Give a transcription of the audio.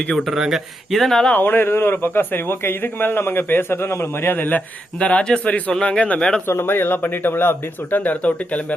விட்டுறாங்க. இதனால அவனும் இருந்து ஒரு பக்கம் சரி ஓகே இதுக்கு மேல நம்ம இங்க பேசுறது நம்மளுக்கு மரியாதை இல்லை, இந்த ராஜேஸ்வரி சொன்னாங்க, இந்த மேடம் சொன்ன மாதிரி எல்லாம் பண்ணிட்டோம்ல அப்படின்னு சொல்லிட்டு அந்த இடத்த விட்டு கிளம்பி.